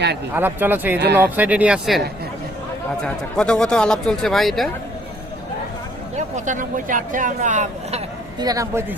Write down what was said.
আলাপ চলেছে, এই জন্য অফসাইডে নিয়ে আসছেন। আচ্ছা আচ্ছা, কত কত আলাপ চলছে ভাই এটা? 95 চাচ্ছে, আমরা 93।